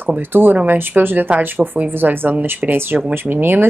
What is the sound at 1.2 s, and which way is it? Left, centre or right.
Speech, right.